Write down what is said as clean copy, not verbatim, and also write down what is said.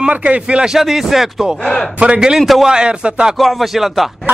Markay filashadii seegto, faragelinta waa eersataa koox fashilanta.